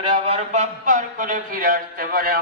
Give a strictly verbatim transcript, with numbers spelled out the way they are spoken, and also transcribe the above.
আবার বাপ্পার করে ফিরে আসতে পারে।